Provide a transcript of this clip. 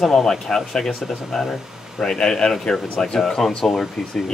I'm on my couch, I guess it doesn't matter, right? I don't care if it's like a console or PC.